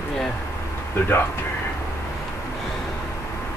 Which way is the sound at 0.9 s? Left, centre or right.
Left.